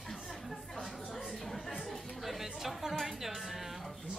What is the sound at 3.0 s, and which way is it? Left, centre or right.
Music, centre.